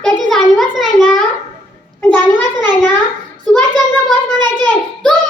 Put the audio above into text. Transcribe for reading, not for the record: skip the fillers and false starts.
त्याची जाणीवच नाही ना, जाणीवच नाही ना. सुभाषचंद्र बोस म्हणायचे, तुम.